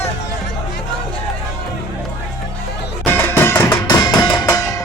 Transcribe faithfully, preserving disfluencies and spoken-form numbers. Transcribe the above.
(no speech)